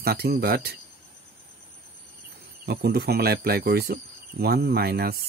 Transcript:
Nothing but মই কোনটো formula apply কৰিছোঁ? One minus.